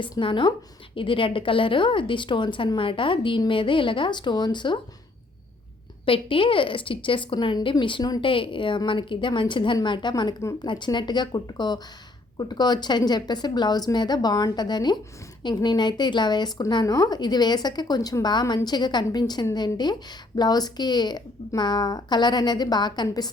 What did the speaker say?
చూపిస్తున్నాను. ఇది red colour, ఇది స్టోన్స్ అనమాట. దీని మీద ఇలాగా స్టోన్స్ పెట్టి స్టిచ్ చేసుకున్నానండి. మిషన్ ఉంటే మనకి ఇదే మంచిదన్నమాట. మనకు నచ్చినట్టుగా కుట్టుకోవచ్చు అని చెప్పేసి బ్లౌజ్ మీద బాగుంటుందని ఇంక నేనైతే ఇలా వేసుకున్నాను. ఇది వేసాక కొంచెం బాగా మంచిగా కనిపించిందండి. బ్లౌజ్కి మా కలర్ అనేది బాగా కనిపిస్తుంది.